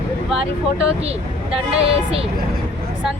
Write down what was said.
వారి ఫోటోకి దండ వేసి.